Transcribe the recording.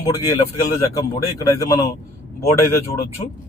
జక్కంపూడికి లెఫ్ట్కి వెళ్తే జక్కంపూడి. ఇక్కడైతే మనం బోర్డు అయితే చూడొచ్చు.